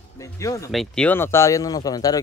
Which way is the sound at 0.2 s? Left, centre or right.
Centre.